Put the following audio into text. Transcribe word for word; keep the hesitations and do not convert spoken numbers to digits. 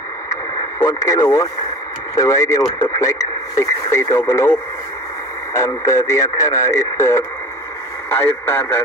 One kilowatt. The radio is the Flex six three double oh, and uh, the antenna is a five band.